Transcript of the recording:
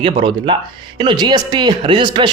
ಬರೋದಿಲ್ಲ. ಇನ್ನು GST registration.